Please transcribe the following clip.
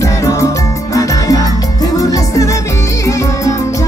Te burlaste de mí.